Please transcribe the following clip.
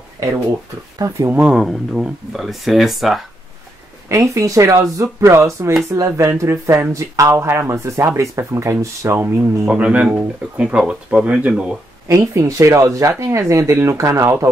Era o outro. Tá filmando? Dá licença. Enfim, cheirosos, o próximo é esse L'Aventure Femme de Al Haramain. Se você abrir esse perfume e cair no chão, menino. O problema é compra outro. O problema é de novo. Enfim, cheirosos, já tem resenha dele no canal, tá?